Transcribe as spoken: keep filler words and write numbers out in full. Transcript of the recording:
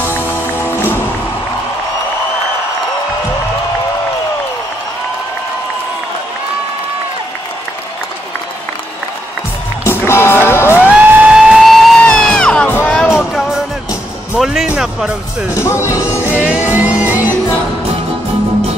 ¡A huevo, cabrones! Molina para ustedes. Molina.